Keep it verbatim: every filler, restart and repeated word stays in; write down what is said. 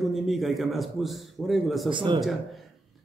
Nimic, adică mi-a spus, o regulă, să fac ce.